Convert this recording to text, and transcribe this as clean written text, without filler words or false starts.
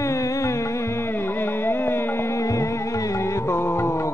हो।